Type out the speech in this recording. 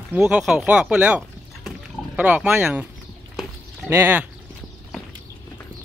หมูเขาเข้าคอกเบิดแล้ว เขาออกมาหยังแน่